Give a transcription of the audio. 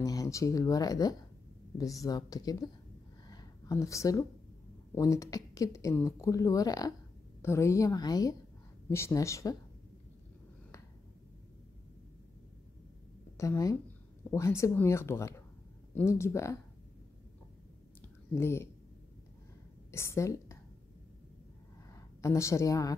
هنشيل الورق ده بالظبط كده، هنفصله ونتأكد ان كل ورقة طرية معايا مش ناشفة. تمام، وهنسيبهم ياخدوا غلوة. نيجي بقى للسلق. أنا شارية.